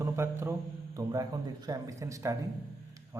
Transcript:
পাত্র, তোমরা এখন দেখছো অ্যাম্বিশন স্টাডি।